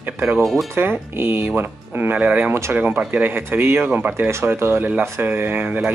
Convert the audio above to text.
Espero que os guste y bueno, me alegraría mucho que compartierais este vídeo, compartierais sobre todo el enlace de la